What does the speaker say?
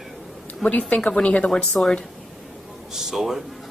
What do you think of when you hear the word sword? Sword?